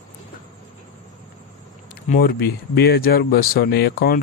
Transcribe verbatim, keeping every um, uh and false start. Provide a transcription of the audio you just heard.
મોરબી બે હજાર બસો ને એકાવન.